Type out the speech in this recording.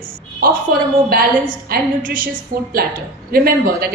Opt for a more balanced and nutritious food platter. Remember that